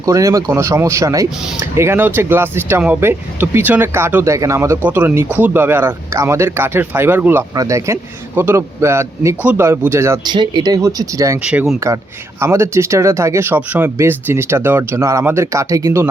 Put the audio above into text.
করে নেবে, কোনো সমস্যা নাই। এখানে হচ্ছে গ্লাস সিস্টেম হবে। তো পিছনে কাঠও দেখেন আমাদের কতটা নিখুঁতভাবে, আর আমাদের কাঠের ফাইবারগুলো আপনারা দেখেন কতটা নিখুঁতভাবে বোঝা যাচ্ছে। এটাই হচ্ছে চিটাগাং সেগুন কাঠ। আমাদের চেষ্টাটা থাকে সবসময় বেস্ট জিনিসটা দেওয়ার জন্য। আর আমাদের কাঠে কিন্তু